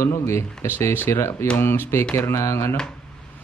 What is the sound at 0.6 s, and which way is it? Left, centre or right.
Speech, left.